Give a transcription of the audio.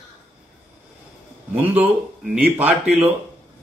ముందు నీ పార్టీలో